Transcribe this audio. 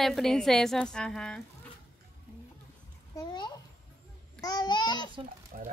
De princesas. Ajá.